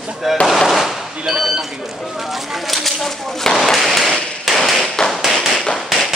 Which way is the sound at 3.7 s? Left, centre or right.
Centre.